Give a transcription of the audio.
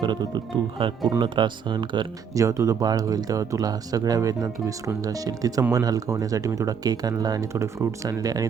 करत होतो, तू हा पूर्ण त्रास सहन कर, जेव्हा तुझं बाळ होईल तेव्हा तुला हा सगळ्या वेदना तू विसरून जाशील. तिचं मन हलकं होण्यासाठी मी थोडा केक आणला आणि थोडे फ्रूट्स आणले आणि.